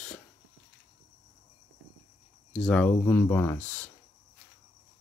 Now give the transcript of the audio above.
These are oven burners.